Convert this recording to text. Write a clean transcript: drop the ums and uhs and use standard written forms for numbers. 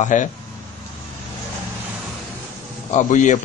है। अब ये।